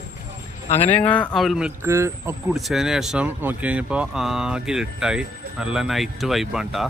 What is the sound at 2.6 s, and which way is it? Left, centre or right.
Speech, centre.